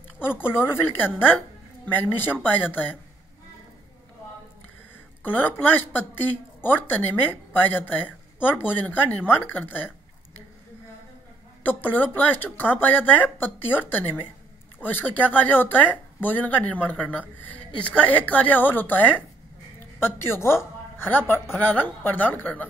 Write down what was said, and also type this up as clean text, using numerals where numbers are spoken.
और क्लोरोफिल के अंदर मैग्नीशियम पाया जाता है। क्लोरोप्लास्ट पत्ती और तने में पाया जाता है और भोजन का निर्माण करता है। तो क्लोरोप्लास्ट कहाँ पाया जाता है? पत्ती और तने में। और इसका क्या कार्य होता है? भोजन का निर्माण करना। इसका एक कार्य और होता है, पत्तियों को हरा रंग प्रदान करना।